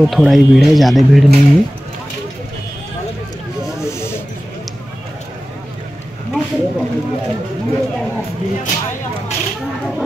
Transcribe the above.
थोड़ा ही भीड़ है, ज़्यादा भीड़ नहीं है।